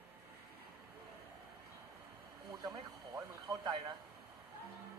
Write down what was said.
กูจะไม่ขอให้มึงเข้าใจนะ